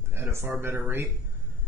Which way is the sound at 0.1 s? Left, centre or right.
Right.